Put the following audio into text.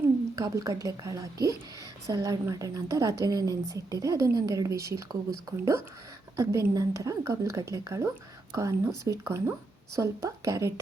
ಕಾಬೂಲ್ ಕಡಲೆಕಾಳು ಹಾಕಿ ಸಲಾಡ್ ಮಾಡೋಣ ಅಂತ ರಾತ್ರಿಯೇ ನೆನೆಸಿಟ್ಟಿದ್ದೆ. ಅದನ್ನೊಂದೆರಡು ವಿಶಿಲ್ ಕೂಗಿಸ್ಕೊಂಡು ಅದು ಬೆಂದ ನಂತರ ಕಾಬೂಲ್ ಕಡಲೆಕಾಳು, corn, sweet corn, ಸ್ವಲ್ಪ ಕ್ಯಾರೆಟ್.